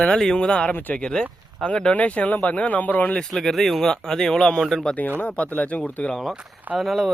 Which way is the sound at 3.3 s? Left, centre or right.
Centre.